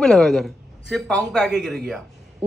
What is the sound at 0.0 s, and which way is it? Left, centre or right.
A man's voice, centre.